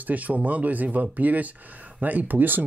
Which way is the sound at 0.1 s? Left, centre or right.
Right.